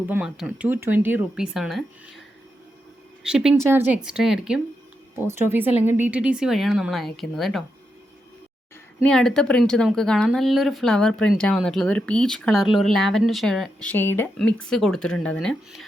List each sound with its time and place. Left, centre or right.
0.1 s speech: centre
3.2 s speech: centre
9.0 s speech: centre